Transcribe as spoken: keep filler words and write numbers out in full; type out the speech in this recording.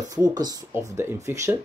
Focus of the infection.